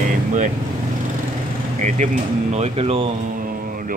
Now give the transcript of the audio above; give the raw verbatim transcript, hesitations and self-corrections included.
Mười. Thì tiếp nối cái lô.